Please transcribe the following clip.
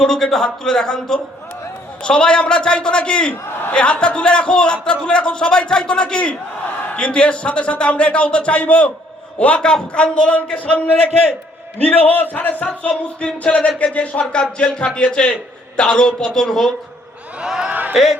করুক, একটু হাত তুলে দেখান তো। সবাই আমরা চাই তো নাকি? এই হাতটা তুলে রাখুন, হাতটা তুলে রাখুন, সবাই চাই তো নাকি? কিন্তু এর সাথে সাথে আমরা এটাও তো চাইবো, ওয়াকাফ আন্দোলনকে সামনে রেখে নিরহ 750 মুসলিম ছেলেদেরকে যে সরকার জেল খাটিয়েছে তারও পতন হোক। এই।